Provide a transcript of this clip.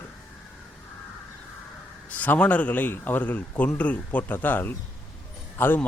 சமணர்களை அவர்கள் கொன்று போட்டதால் அது.